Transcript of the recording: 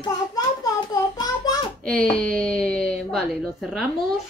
Vale, lo cerramos.